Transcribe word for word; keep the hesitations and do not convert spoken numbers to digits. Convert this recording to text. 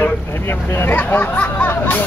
Have you ever been in the Colts?